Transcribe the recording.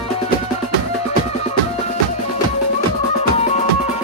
(no speech)